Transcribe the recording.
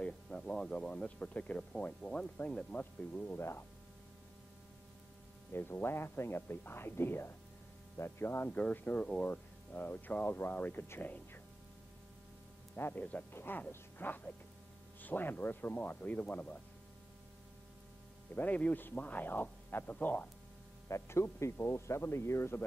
Not long ago on this particular point. One thing that must be ruled out is laughing at the idea that John Gerstner or Charles Ryrie could change. That is a catastrophic, slanderous remark of either one of us. If any of you smile at the thought that two people 70 years of